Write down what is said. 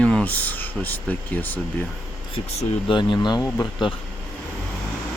Мінус, щось таке собі. Фіксую дані на обертах.